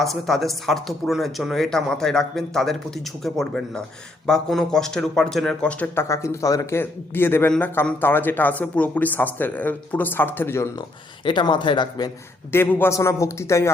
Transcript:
আসবে তাদের স্বার্থ পূরণের জন্য, এটা মাথায় রাখবেন। তাদের প্রতি ঝুঁকে পড়বেন না বা কোনো কষ্টের উপার্জনের কষ্টের টাকা কিন্তু তাদেরকে দিয়ে দেবেন না, কারণ তারা যেটা আসবে পুরোপুরি পুরো স্বার্থের জন্য, এটা মাথায় রাখবেন। দেব উপাসনা ভক্তিতে আমি।